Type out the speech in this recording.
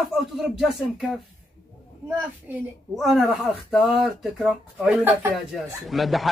أو تضرب جاسم كف؟ ما فيني. وأنا راح اختار تكرم عيونك يا جاسم.